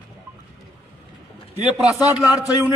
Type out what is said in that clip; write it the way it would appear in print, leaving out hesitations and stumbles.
ते प्रसाद लाडचं युनिट.